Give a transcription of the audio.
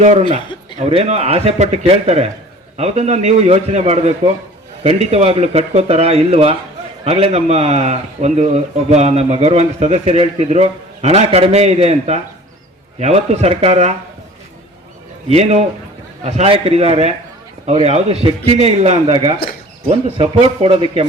ಅವ್ರನ್ನ ಅವರೇನೋ ಆಸೆ ಪಟ್ಟು ಕೇಳ್ತಾರೆ, ಅದನ್ನು ನೀವು ಯೋಚನೆ ಮಾಡಬೇಕು. ಖಂಡಿತವಾಗ್ಲೂ ಕಟ್ಕೋತಾರ ಇಲ್ವಾ? ಆಗಲೇ ನಮ್ಮ ಒಬ್ಬ ನಮ್ಮ ಗೌರವಾನ್ವಿತ ಸದಸ್ಯರು ಹೇಳ್ತಿದ್ರು, ಹಣ ಕಡಿಮೆ ಇದೆ ಅಂತ. ಯಾವತ್ತೂ ಸರ್ಕಾರ ಏನು ಅಸಹಾಯಕರಿದ್ದಾರೆ, ಅವ್ರು ಯಾವುದೂ ಶಕ್ತಿನೇ ಇಲ್ಲ ಅಂದಾಗ ಒಂದು ಸಪೋರ್ಟ್ ಕೊಡೋದಕ್ಕೆ.